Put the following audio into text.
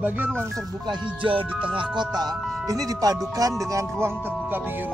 Sebagai ruang terbuka hijau di tengah kota, ini dipadukan dengan ruang terbuka pinggir.